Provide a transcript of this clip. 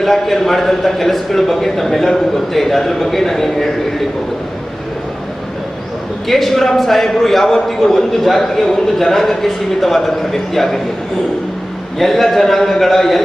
ಇಲಾಖೆಯಲ್ಲಿ ಮಾಡಿದಂಥ ಕೆಲಸಗಳ ಬಗ್ಗೆ ತಮ್ಮೆಲ್ಲರಿಗೂ ಗೊತ್ತೇ ಇದೆ. ಅದ್ರ ಬಗ್ಗೆ ನಾನೇನು ಹೇಳಲಿಕ್ಕೆ ಹೋಗೋದಿಲ್ಲ. ಕೆ ಶಿವರಾಮ್ ಸಾಹೇಬರು ಯಾವತ್ತಿಗೂ ಒಂದು ಜಾತಿಗೆ, ಒಂದು ಜನಾಂಗಕ್ಕೆ ಸೀಮಿತವಾದಂತಹ ವ್ಯಕ್ತಿ ಆಗಿರಲಿಲ್ಲ. ಎಲ್ಲ ಜನಾಂಗಗಳ ಎಲ್ಲ.